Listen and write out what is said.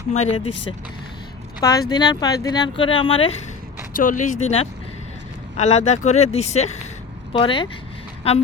মারিয়ে দিছে। 5 দিনার 5 দিনার করে আমারে 40 দিনার আলাদা করে দিছে। পরে আমি।